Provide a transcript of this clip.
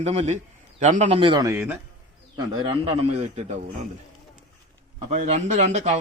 ചെണ്ടുമല്ലി രണ്ടെണ്ണം വീതമാണ് ചെയ്യുന്നത്. രണ്ടെണ്ണം വീതം ഇട്ടിട്ടാണ് പോകുന്നത്. അപ്പോൾ രണ്ട് രണ്ട്.